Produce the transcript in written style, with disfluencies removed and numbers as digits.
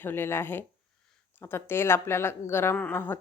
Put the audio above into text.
ठेवलेलं आहे. आता तेल आपल्याला गरम होत.